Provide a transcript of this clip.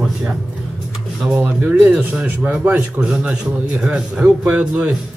Вот я давал объявление, что наш барабанщик уже начал играть с группой одной.